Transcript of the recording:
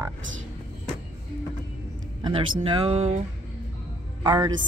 And there's no artist.